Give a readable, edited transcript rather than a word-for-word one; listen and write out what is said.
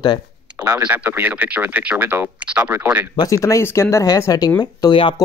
है। Allow this app to create a picture in picture window. Stop recording. बस इतना ही इसके अंदर है सेटिंग में, तो ये आपको।